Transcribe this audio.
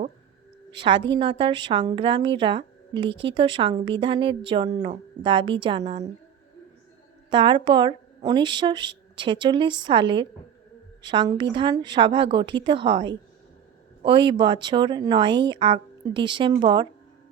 স্বাধীনতার সংগ্রামীরা লিখিত সংবিধানের জন্য দাবি জানান। তারপর 1946 সালের সংবিধান সভা গঠিত হয়। ওই বছর 9ই ডিসেম্বর।